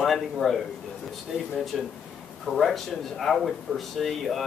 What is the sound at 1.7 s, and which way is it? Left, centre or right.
Speech, centre.